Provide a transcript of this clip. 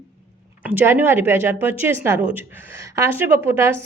જાન્યુઆરી 2025ના રોજ આશરે બપોરના.